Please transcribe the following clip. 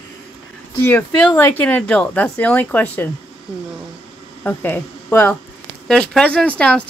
Do you feel like an adult? That's the only question. No. Okay. Well, there's presents downstairs.